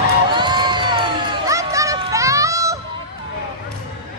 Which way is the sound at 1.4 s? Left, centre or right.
Centre.